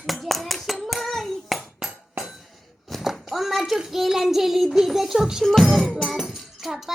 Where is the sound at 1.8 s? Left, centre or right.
Centre.